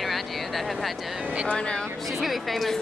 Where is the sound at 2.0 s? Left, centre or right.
Centre.